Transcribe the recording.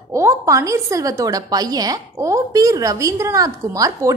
ஓ பன்னீர்செல்வத்தோட பையன் OP Rabindranath Kumar.